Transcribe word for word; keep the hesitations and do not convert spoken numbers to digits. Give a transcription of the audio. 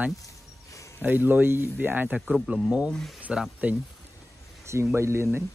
ហើយលុយវាអាចថាគ្រប់ល្មមសម្រាប់ទិញជាងបីលានហ្នឹង។